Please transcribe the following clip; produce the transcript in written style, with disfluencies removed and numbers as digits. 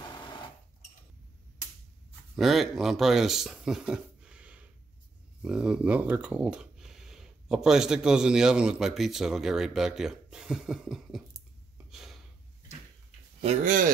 All right, well, I'm probably gonna, no, they're cold. I'll probably stick those in the oven with my pizza and I'll get right back to you. All right.